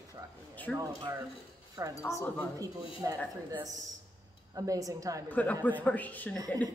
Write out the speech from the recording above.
Truckee and all of our friends and people we've met through this amazing time we've been Put up with our shenanigans.